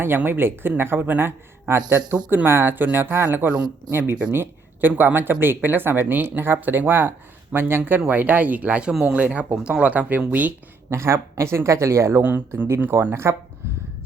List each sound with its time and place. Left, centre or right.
0.3 s speech: right
8.9 s speech: centre
9.1 s speech: right
10.8 s speech: right
12.9 s speech: right